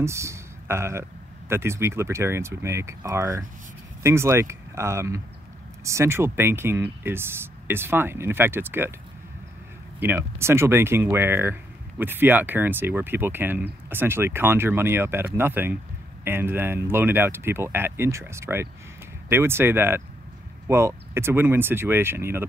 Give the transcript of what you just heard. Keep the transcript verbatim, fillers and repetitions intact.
Uh, that these weak libertarians would make are things like um, central banking is, is fine. In fact, it's good. You know, central banking where with fiat currency, where people can essentially conjure money up out of nothing and then loan it out to people at interest, right? They would say that, well, it's a win-win situation. You know, the